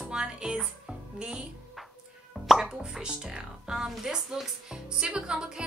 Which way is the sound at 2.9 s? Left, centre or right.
Centre.